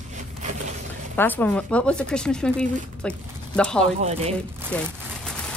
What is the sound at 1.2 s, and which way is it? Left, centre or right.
Speech, centre.